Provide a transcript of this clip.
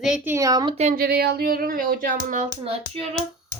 Zeytinyağımı tencereye alıyorum ve ocağımın altını açıyorum.